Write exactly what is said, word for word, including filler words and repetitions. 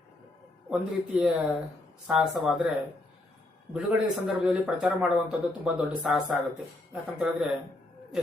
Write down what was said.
ಒಂದು ರೀತಿಯ ಸಾಹಸವಾದರೆ, ಬಿಡುಗಡೆಯ ಸಂದರ್ಭದಲ್ಲಿ ಪ್ರಚಾರ ಮಾಡುವಂಥದ್ದು ತುಂಬಾ ದೊಡ್ಡ ಸಾಹಸ ಆಗುತ್ತೆ. ಯಾಕಂತ ಹೇಳಿದ್ರೆ.